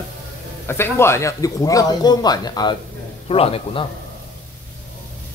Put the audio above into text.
아, 센 거 아니야? 근데 고기가 두꺼운 거 아니야? 아, 별로 안 했구나.